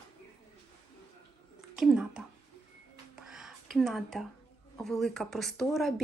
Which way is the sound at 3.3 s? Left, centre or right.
Centre.